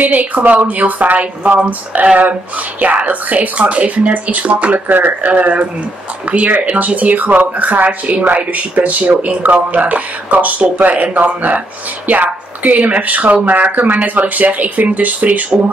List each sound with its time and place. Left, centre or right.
0.0 s speech: right
4.8 s speech: right
5.3 s speech: right